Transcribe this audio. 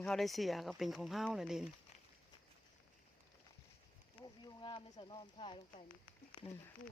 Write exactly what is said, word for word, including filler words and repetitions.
เฮาได้เสียก็เป็นของเฮาแหละดิน โอ้วิวงามเลยสาวนอมถ่ายลงไปนี่ อืม